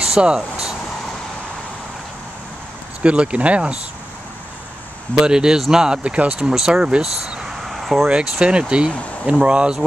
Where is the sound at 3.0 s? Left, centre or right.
Right.